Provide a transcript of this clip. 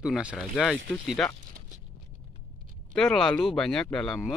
Tunas raja itu tidak terlalu banyak dalam